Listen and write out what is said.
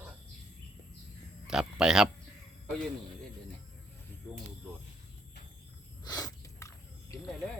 จัดไปครับ เขาอยู่นี่เด้เดี๋ยวนี้ ลุงลูกโดด กินได้เลย